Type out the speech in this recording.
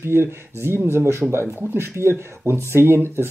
Spiel, 7 sind wir schon bei einem guten Spiel und 10 ist